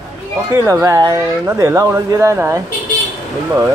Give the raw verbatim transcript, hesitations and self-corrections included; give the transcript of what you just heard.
Có khi là về nó để lâu nó dưới đây này. Mình mở.